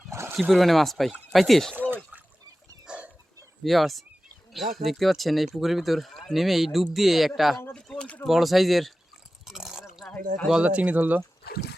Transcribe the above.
কি পরিমাণে মাছ পাইতিস। ভিউয়ার্স, দেখতে পাচ্ছেন এই পুকুরের ভিতর নেমেই ডুব দিয়ে একটা বড় সাইজের গলদা চিংড়ি ধরলো।